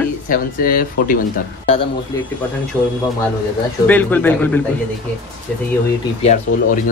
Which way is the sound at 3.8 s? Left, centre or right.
Centre.